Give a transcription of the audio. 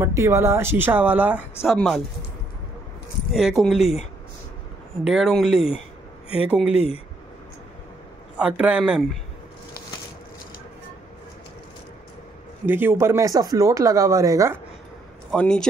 मट्टी वाला, शीशा वाला, सब माल। एक उंगली, 1.5 उंगली, एक उंगली, 18 mm। देखिए ऊपर में ऐसा फ्लोट लगा हुआ रहेगा और नीचे।